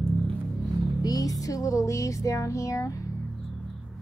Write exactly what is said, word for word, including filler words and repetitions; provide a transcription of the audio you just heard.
These two little leaves down here,